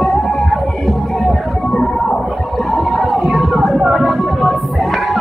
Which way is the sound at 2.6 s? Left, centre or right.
Centre.